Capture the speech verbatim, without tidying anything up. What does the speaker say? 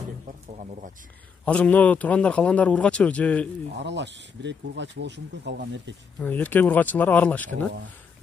Эркек бар, калганы ургач. Азыр мына тургандар, калгандары ургачыбы же? Аралаш, бир эки ургач болушу мүмкүн, калганы эркек. Эркек ургачылар аралаш экен, э?